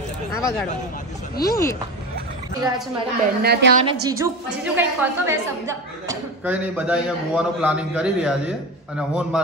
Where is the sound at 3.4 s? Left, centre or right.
Right.